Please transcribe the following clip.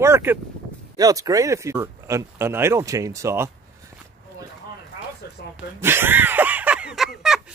Working. You know, it's great if you're an idle chainsaw. Or like a haunted house or something.